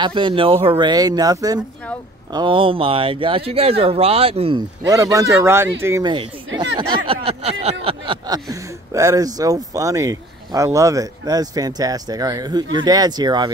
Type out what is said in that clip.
Happened? No hooray, nothing? Nope. Oh my gosh, you guys are rotten. What a bunch of rotten teammates. That is so funny. I love it. That is fantastic. All right, your dad's here, obviously.